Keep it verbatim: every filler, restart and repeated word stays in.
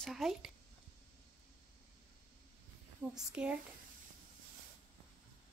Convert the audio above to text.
Side. A little scared.